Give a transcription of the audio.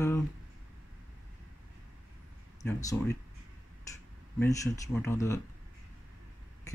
Yeah, so it mentions what are the